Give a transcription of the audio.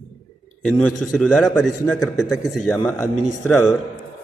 En nuestro celular aparece una carpeta que se llama Administrador.